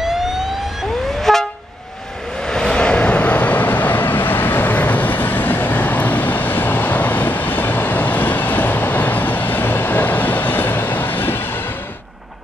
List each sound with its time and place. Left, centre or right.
0.0 s emergency vehicle: centre
1.2 s vehicle: centre; by 11.6 s left